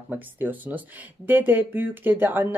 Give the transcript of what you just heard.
Yapmak istiyorsunuz. Dede, büyük dede, anne.